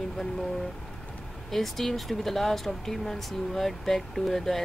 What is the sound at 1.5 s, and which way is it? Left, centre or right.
Speech, centre.